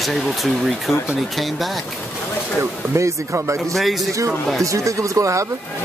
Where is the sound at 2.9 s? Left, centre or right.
Right.